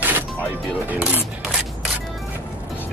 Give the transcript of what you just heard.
iBill Elite.